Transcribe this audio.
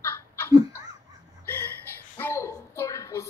No, sorry.